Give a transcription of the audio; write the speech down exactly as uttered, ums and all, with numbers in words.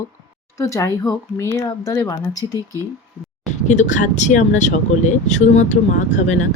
তো যাই হোক, মেয়ের আবদারে বানাচ্ছি ঠিকই, কিন্তু খাচ্ছি আমরা সকলে, শুধুমাত্র মা খাবে না।